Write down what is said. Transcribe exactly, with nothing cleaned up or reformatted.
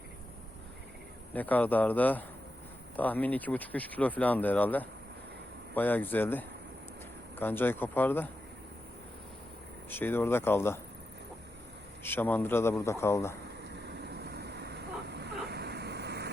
Ne kadardı? Tahmin iki buçuk üç kilo falandı herhalde. Bayağı güzeldi. Kancayı kopardı. Şey de orada kaldı. Şamandıra da burada kaldı.